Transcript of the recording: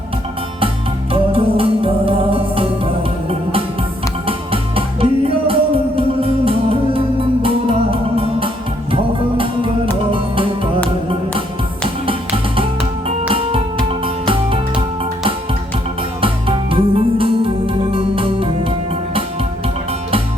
더 좋은 건 없을걸. 밀려오는 그 마음보다 더 좋은 건 없을걸.